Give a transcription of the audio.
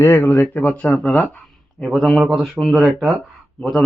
এগুলো দেখতে পাচ্ছেন আপনারা। এই বোতামগুলো কত সুন্দর একটা বোতাম।